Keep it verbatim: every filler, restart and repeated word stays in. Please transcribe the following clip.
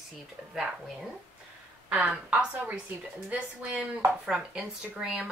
Received that win. Um, also received this win from Instagram.